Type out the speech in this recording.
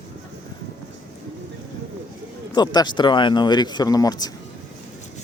Тут теж триває Новий рік в Чорноморці.